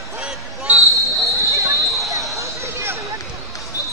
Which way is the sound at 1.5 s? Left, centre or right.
Right.